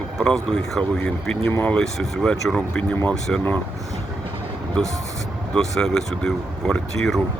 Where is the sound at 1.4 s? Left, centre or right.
Left.